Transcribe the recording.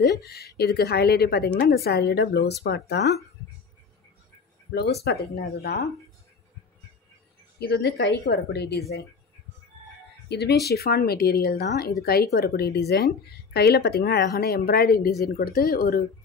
இதுக்கு ஹைலைட்டே பார்த்தீங்கன்னா இந்த சாரியோட ப்ளவுஸ் பார்ட் தான். ப்ளவுஸ் பார்த்திங்கன்னா அதுதான். இது வந்து கைக்கு வரக்கூடிய டிசைன். இதுவுமே ஷிஃபான் மெட்டீரியல் தான். இது கைக்கு வரக்கூடிய டிசைன். கையில் பார்த்திங்கன்னா அழகான எம்ப்ராய்டரிங் டிசைன் கொடுத்து ஒரு